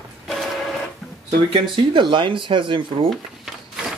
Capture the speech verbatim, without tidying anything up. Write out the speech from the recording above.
So we can see the lines has improved.